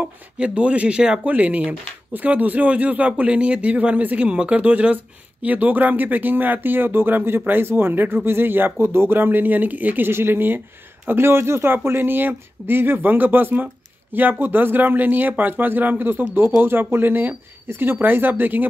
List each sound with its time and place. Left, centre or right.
0.0 s speech: right